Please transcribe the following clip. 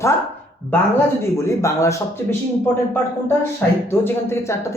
অর্থাৎ বাংলা যদি বলি, বাংলার সবচেয়ে বেশি ইম্পর্টেন্ট পার্ট কোনটা? সাহিত্য, যেখান থেকে 4টা।